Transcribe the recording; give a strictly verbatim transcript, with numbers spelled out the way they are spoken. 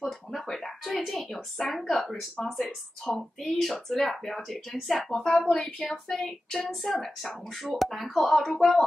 不同的回答。最近有三个 responses，从第一手资料了解真相。我发布了一篇非真相的小红书，兰蔻澳洲官网。